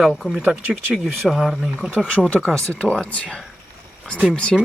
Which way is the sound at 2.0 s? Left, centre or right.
Centre.